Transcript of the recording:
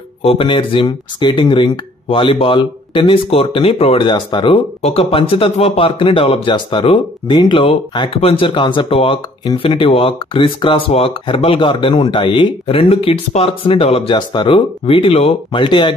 Open air gym, skating rink, volleyball, tennis court ని provide చేస్తారు. ఒక పంచతత్వ పార్క్ ని డెవలప్ చేస్తారు. దీంట్లో acupuncture concept walk, infinity walk, criss cross walk, herbal garden ఉంటాయి. రెండు కిడ్స్ పార్క్స్ ని డెవలప్ చేస్తారు. వీటిలో మల్టీ